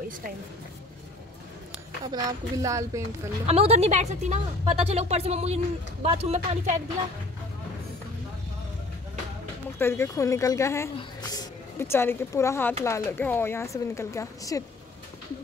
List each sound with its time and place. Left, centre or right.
2.0 s speech: centre
3.4 s speech: right
9.8 s speech: centre